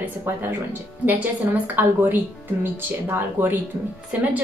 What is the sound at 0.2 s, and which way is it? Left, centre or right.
Speech, right.